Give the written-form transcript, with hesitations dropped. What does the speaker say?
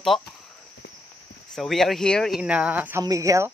So we are here in San Miguel.